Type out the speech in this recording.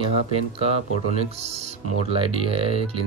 यहाँ पे इनका Portronics model ID है, क्लीन।